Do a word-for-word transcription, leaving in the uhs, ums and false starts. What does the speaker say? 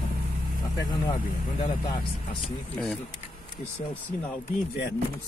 Tá pegando uma aguinha. Quando ela tá assim, É. isso, isso é o sinal de inverno.